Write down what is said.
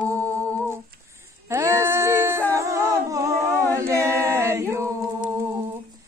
Если заболею.